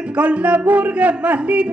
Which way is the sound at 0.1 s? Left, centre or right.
Right.